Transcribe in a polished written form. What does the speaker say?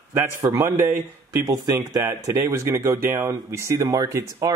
That's for Monday. People think that today was going to go down. We see the markets are